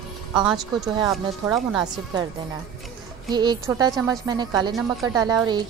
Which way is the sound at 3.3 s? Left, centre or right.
Centre.